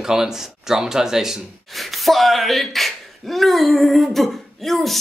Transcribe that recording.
Comments, dramatization. Fake! Noob! You